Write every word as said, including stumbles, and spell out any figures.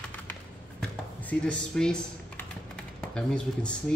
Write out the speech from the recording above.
You see this space? That means we can sleep.